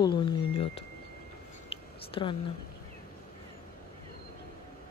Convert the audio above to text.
Не идет. Странно.